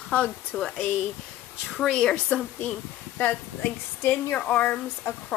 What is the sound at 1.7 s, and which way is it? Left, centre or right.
A woman's voice, centre.